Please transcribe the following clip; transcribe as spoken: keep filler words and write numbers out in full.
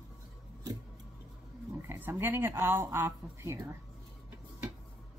Okay, so I'm getting it all off of here.